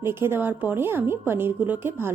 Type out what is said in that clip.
রেখে দেওয়ার পরে আমি পনিরগুলোকে ভালো